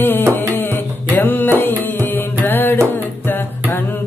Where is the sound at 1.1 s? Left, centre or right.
Left.